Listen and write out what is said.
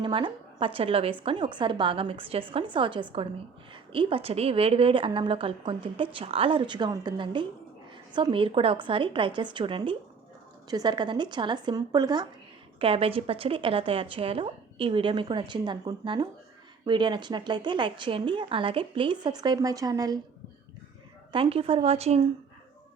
మనం పచ్చడిలో వేసుకొని ఒకసారి బాగా మిక్స్ చేసుకొని సర్వ్ చేసుకోవడమే. ఈ పచ్చడి వేడివేడి అన్నంలో కలుపుకొని తింటే చాలా రుచిగా ఉంటుందండి. సో మీరు కూడా ఒకసారి ట్రై చేసి చూడండి. చూసారు కదండి, చాలా సింపుల్గా క్యాబేజీ పచ్చడి ఎలా తయారు చేయాలో. ఈ వీడియో మీకు నచ్చింది అనుకుంటున్నాను. వీడియో నచ్చినట్లయితే లైక్ చేయండి. అలాగే please subscribe my channel. Thank you for watching.